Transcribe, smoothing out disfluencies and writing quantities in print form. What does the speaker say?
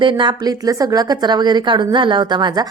ना आपलं इथलं सगळा कचरा वगैरे काढून झाला होता माझा.